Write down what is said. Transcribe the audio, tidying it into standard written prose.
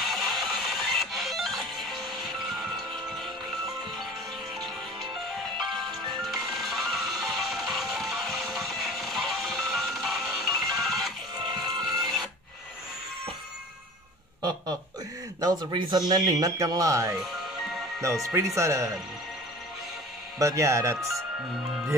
That was a pretty sudden ending, not gonna lie. That was pretty sudden. But yeah, that's...